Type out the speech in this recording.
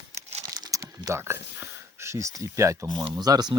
Так, 6,5, по-моєму. Зараз ми.